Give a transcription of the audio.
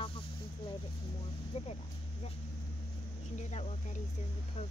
I'll have to insulate it some more. Zip it up. Zip. You can do that while Daddy's doing the.